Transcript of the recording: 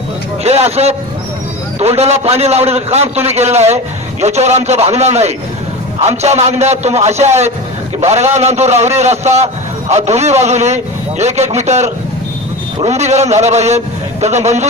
हे असं तोंडाला पाणी लावण्याचं काम तुम्ही केलेलं आहे, याच्यावर आमचं भागणार नाही. आमच्या मागण्या अशा आहेत की बारगाव नांदूर राहुरी रस्ता हा दोन्ही बाजूनी 1-1 मीटर रुंदीकरण झालं पाहिजे, त्याचं मंजुरी.